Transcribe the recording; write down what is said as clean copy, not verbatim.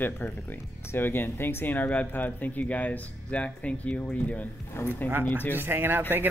Fit perfectly. So again, thanks A&R BadPub. Thank you guys. Zach, thank you. What are you doing? Are we thanking you too? Just hanging out, thinking.